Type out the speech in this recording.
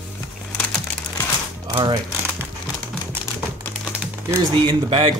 All right. Here's the in the bag